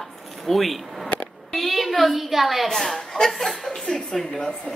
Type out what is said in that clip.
Fui! E meus galera! Vocês são engraçados.